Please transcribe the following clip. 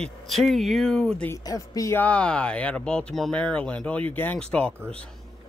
To you, the FBI out of Baltimore, Maryland, all you gang stalkers.